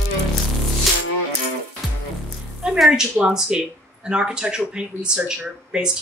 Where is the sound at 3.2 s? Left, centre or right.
Centre.